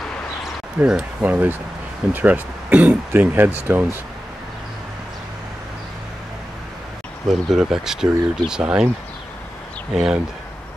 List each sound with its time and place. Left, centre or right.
0.7 s speech: centre
7.2 s speech: centre
9.9 s speech: centre